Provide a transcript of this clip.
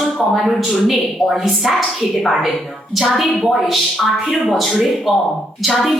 কমানোর জন্য অরলিস্ট্যাট খেতে পারবেন না। যাদের বয়স 18 বছরের কম, যাদের